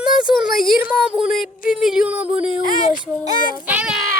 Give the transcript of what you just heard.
Ondan sonra 20 abone, 1 milyon aboneye ulaşmamız lazım.